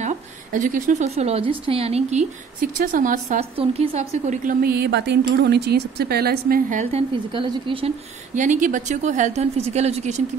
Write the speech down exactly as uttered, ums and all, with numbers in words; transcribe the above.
आप educational sociologist हैं, यानी कि शिक्षा समाज शास्त्र, तो उनके हिसाब से करिकुलम में ये बातें इंक्लूड होनी चाहिए। सबसे पहला इसमें health and physical education, यानी कि बच्चे को health and physical education की।